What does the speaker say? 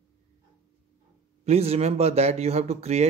Please remember that you have to create